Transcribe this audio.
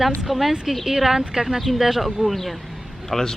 Damsko-męskich i randkach na Tinderze ogólnie. Ale że